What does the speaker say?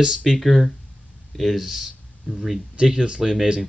This speaker is ridiculously amazing.